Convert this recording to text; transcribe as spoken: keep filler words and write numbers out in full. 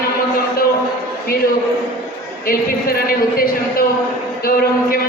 నమ్మకంతో మీరు గెలిపిస్తారనే ఉద్దేశంతో గౌరవ ముఖ్యమంత్రి.